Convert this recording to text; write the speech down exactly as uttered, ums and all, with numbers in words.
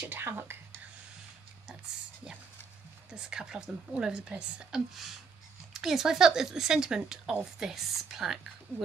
Hammock. That's, yeah, there's a couple of them all over the place. Um, yeah, so I felt that the sentiment of this plaque